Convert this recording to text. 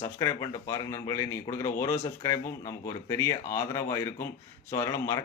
Subscribe பண்ணிட்டு பாருங்க நண்பர்களே. நீங்கள் கொடுக்குற ஒரு சப்ஸ்கிரைபும் நமக்கு ஒரு பெரிய ஆதரவாக இருக்கும். ஸோ அதனால்.